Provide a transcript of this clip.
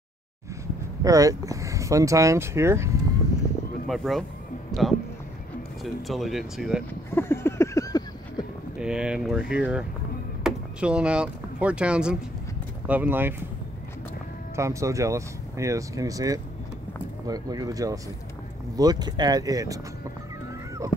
All right, fun times here with my bro, Tom. Totally didn't see that. And we're here chilling out, Port Townsend, loving life. Tom's so jealous. He is. Can you see it? Look at the jealousy. Look at it.